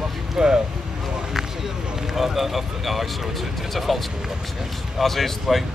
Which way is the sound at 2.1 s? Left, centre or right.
Centre.